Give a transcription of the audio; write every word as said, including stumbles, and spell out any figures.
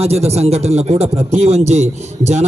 ಸಮಾಜದ ಸಂಘಟನೆ ಕೂಡ ಪ್ರತಿ ಒಂಜಿ ಜನ.